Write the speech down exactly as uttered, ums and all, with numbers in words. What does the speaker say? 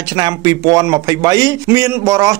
ឆ្នាំពីរពាន់ម្ភៃបី មានបុរស